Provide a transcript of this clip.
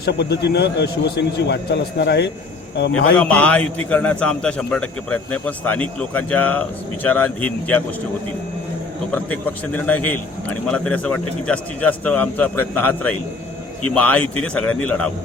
अशा पद्धतीनं शिवसेनेची वाटचाल असणार आहे. हे बघा, महायुती करण्याचा आमचा 100% प्रयत्न आहे, पण स्थानिक लोकांच्या विचाराधीन ज्या गोष्टी होतील तो प्रत्येक पक्ष निर्णय घेईल आणि मला तरी असं वाटतं की जास्तीत जास्त आमचा प्रयत्न हाच राहील की महायुतीने सगळ्यांनी लढावं.